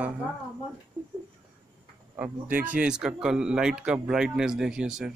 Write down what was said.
है। अब देखिए इसका लाइट का ब्राइटनेस देखिए सर।